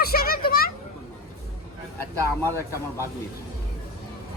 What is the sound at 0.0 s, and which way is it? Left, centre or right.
Children playing, left.